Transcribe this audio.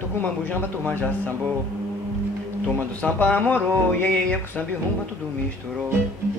Tucumã, Mujamba, turma já sambou. Turma do samba amorou, iê, iê, com samba e rumba tudo misturou.